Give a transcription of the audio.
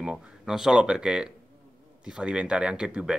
Non solo perché ti fa diventare anche più bello.